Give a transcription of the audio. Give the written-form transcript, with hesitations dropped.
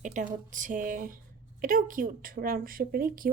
এটা হচ্ছে, এটাও কিউট, রাউন্ড শেপেরই কিউট।